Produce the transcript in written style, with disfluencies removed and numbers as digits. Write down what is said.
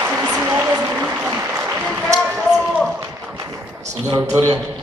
Felicidades, mamita. Señora Victoria.